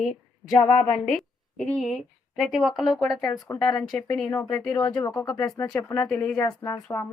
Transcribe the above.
జవాబండి. ఇది ప్రతి ఒక్కరు కూడా తెలుసుకుంటారని చెప్పి నేను ప్రతిరోజు ఒక్కొక్క ప్రశ్న చెప్పున తెలియజేస్తున్నాను స్వామి.